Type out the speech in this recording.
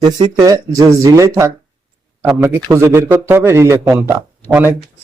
এসিতে যে রিলে থাক, আপনাকে খুঁজে বের করতে হবে রিলে কোনটা। অনেক।